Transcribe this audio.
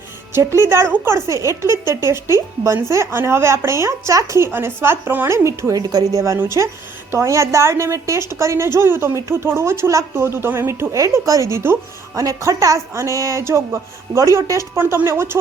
જેટલી દાળ ઉકળશે એટલી જ તે ટેસ્ટી બનશે. અને હવે આપણે અહીંયા ચાખી અને સ્વાદ પ્રમાણે મીઠું એડ કરી દેવાનું છે. તો અહીંયા દાળને મેં ટેસ્ટ કરીને જોયું તો મીઠું થોડું ઓછું લાગતું હતું, તો મેં મીઠું એડ કરી દીધું. અને ખટાશ અને જો ગળ્યો ટેસ્ટ પણ તમને ઓછો.